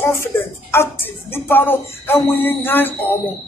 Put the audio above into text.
Confident, active, nipa no ɛho yɛ nyan wɔn.